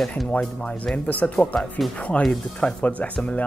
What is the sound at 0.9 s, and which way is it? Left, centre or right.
Speech, left.